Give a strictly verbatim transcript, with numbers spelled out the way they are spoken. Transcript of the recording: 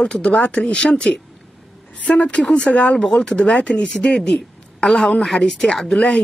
Toddobaatan iyo shantii. Sanadkii kun sagaal boqol toddobaatan iyo sideedii, Allaha u naxariistay Cabdulaahi.